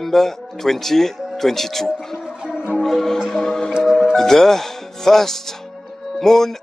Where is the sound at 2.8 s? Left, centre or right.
Centre.